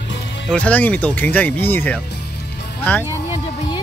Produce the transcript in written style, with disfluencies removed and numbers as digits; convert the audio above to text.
우리 사장님이 또 굉장히 미인이세요. Hi.